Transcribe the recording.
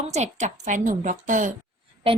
อง 7 กับแฟนหนุ่มด็อกเตอร์ เป็น